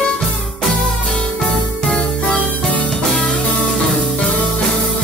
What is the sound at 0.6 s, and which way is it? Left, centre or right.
Music, centre.